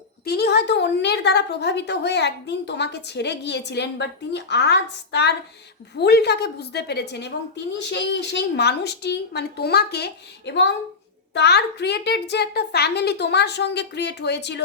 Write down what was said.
তিনি হয়তো অন্যের দ্বারা প্রভাবিত হয়ে একদিন তোমাকে ছেড়ে গিয়েছিলেন, বাট তিনি আজ তার ভুলটাকে বুঝতে পেরেছেন এবং তিনি সেই সেই মানুষটি, মানে তোমাকে এবং তার ক্রিয়েটেড যে একটা ফ্যামিলি তোমার সঙ্গে ক্রিয়েট হয়েছিল।